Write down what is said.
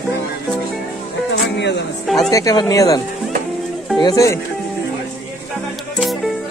আজকে একটা ভাগ নিয়ে যান, ঠিক আছে?